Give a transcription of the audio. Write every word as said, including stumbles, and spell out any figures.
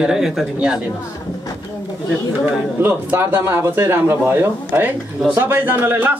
यहाँ दिनुहोस्। ल चारधाममा अब चाहिँ राम्रो भयो है सबैजनालाई। लास्ट।